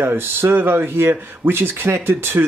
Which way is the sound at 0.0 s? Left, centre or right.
Right.